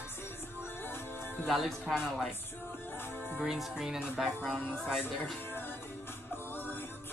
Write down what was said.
Because that looks kind of like green screen in the background on the side there.